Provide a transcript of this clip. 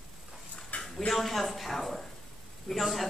We don't have power. We don't have